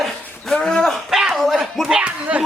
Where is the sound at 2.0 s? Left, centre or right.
Centre.